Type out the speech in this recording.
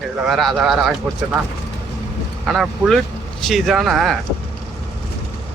இதில் வேறு அதை வேறு வாங்கி குடிச்சேன்னா, ஆனால் குளிர்ச்சி தானே.